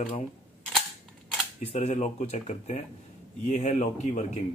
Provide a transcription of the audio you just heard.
कर रहा हूँ। इस तरह से लॉक को चेक करते हैं। ये है लॉक की वर्किंग।